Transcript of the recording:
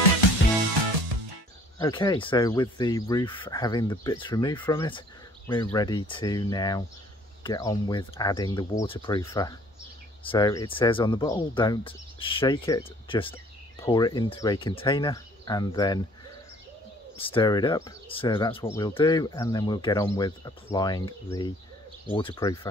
Okay, so with the roof having the bits removed from it, we're ready to now get on with adding the waterproofer. So it says on the bottle, don't shake it, just pour it into a container and then stir it up. So that's what we'll do, and then we'll get on with applying the waterproofer.